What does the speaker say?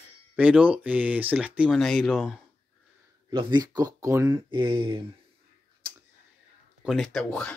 Pero se lastiman ahí los discos con esta aguja.